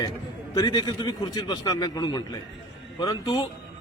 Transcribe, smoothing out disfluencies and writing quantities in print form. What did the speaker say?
तरी देखील तुम्ही खुर्चीत बसणार नाहीत म्हणून म्हटलंय, परंतु.